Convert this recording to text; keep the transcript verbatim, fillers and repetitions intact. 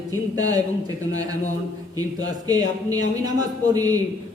চিন্তা এবং চেতনা এমন। কিন্তু আজকে আপনি আমি নামাজ পড়ি।